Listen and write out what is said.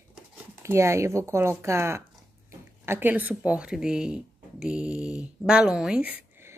Que aí eu vou colocar aquele suporte de balões.